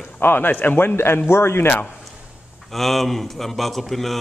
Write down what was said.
Oh, nice. And when and where are you now? I'm back up in